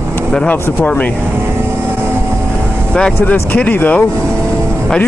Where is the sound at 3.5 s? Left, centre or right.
Left.